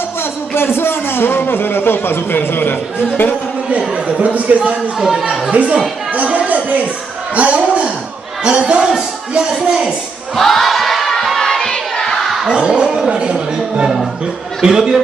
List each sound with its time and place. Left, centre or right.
0.6 s a man's voice: left
3.7 s speech: right
6.2 s a sound: right
7.3 s speech: right
10.3 s a sound: centre
12.4 s speech: centre